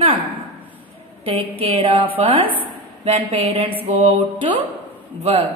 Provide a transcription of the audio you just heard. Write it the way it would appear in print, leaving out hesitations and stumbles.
Take care of us when parents go out to work.